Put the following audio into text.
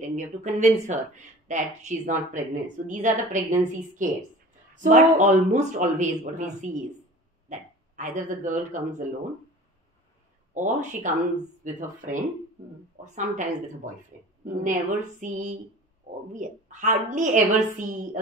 And we have to convince her that she's not pregnant. So these are the pregnancy scares. But almost always what we see is that either the girl comes alone or she comes with her friend or sometimes with her boyfriend. We never see, or we hardly ever see a